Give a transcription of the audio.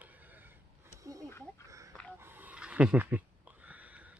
You eat that?